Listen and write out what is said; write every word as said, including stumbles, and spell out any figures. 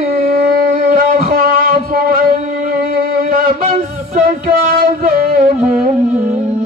أخاف أن يمسك عذاب.